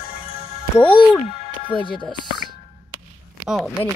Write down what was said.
Gold Frigidus. Oh, many.